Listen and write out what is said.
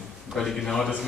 Weil die genau das